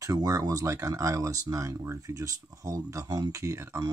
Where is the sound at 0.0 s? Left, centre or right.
Right.